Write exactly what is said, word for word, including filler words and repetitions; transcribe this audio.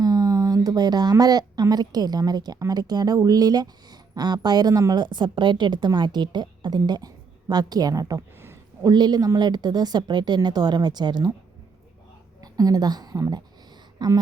എന്ത് പയറാ, അമര അമരക്കയില്ലേ, അമരക്ക അമരക്കയുടെ ഉള്ളിലെ പയർ നമ്മൾ സെപ്പറേറ്റ് എടുത്ത് മാറ്റിയിട്ട് അതിന്റെ ബാക്കിയാണ് കേട്ടോ. ഉള്ളിൽ നമ്മളെടുത്തത് സെപ്പറേറ്റ് തന്നെ തോരൻ വെച്ചായിരുന്നു. അങ്ങനെ ദാ നമ്മുടെ അമ.